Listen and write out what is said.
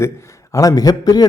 ஆனால் மிகப்பெரிய.